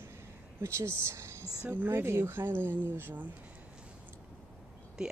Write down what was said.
Which is, so in my view, highly unusual. The